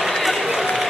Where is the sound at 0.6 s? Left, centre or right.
Centre.